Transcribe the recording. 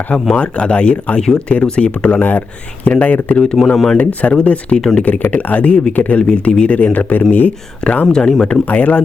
Mark அதாயிர் ஆகியோர் தேர்வு செய்யப்பட்டுள்ளனர். 2023ஆம் ஆண்டின் சர்வதேச T20 கிரிக்கெட்டில் அதிக விக்கெட்டுகள் வீழ்த்திய வீரர் என்ற பெருமையை ராம்ஜானி மற்றும் அயர்லாந்து.